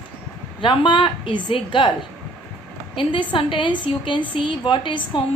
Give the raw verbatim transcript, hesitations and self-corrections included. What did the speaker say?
Rama is a girl. In this sentence you can see what is common.